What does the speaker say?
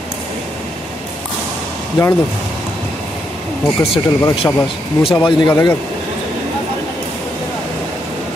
जान दो, focus settle बरक, शाबाश। मुंह से आवाज़ निकालेगा।